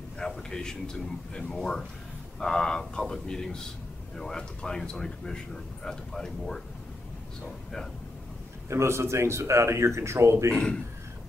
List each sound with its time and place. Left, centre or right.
0.2 s speech: centre
8.6 s speech: right
10.5 s speech: centre